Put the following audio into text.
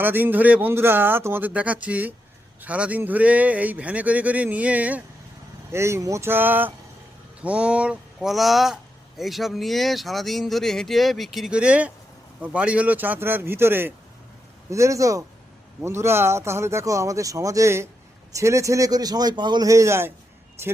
সারাদিন ধরে বন্ধুরা তোমাদের দেখাচ্ছি, সারাদিন ধরে এই ভ্যানে করে করে নিয়ে এই মোচা, থোড়, কলা এইসব নিয়ে সারাদিন ধরে হেঁটে বিক্রি করে বাড়ি হলো চাতরার ভিতরে, বুঝতে পেরেছো বন্ধুরা? তাহলে দেখো আমাদের সমাজে ছেলে ছেলে করে সবাই পাগল হয়ে যায়।